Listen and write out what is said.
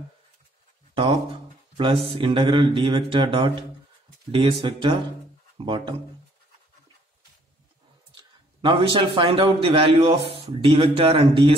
top plus integral d vector dot ds vector bottom. Now we shall find out the value of d vector and ds.